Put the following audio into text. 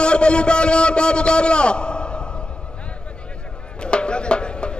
और बल्लू पहलवान बा मुकाबला।